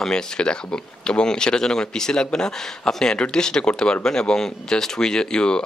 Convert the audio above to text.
আমি আজকে দেখাবো। এবং সেটার জন্য কোনো পিসি লাগবে না, আপনি অ্যান্ড্রয়েড দিয়ে সেটা করতে পারবেন। এবং জাস্ট you.